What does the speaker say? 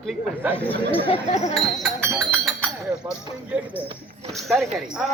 Click பண்ணு. 10 கேக்குது. சரி சரி.